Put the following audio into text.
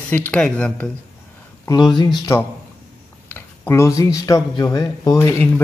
Asset का example closing stock. Closing stock जो है वो है।